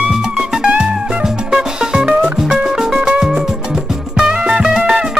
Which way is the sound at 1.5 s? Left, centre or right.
Centre.